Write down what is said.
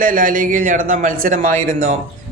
ലാലിഗയിൽ നടന്ന മത്സരമായിരുന്നു.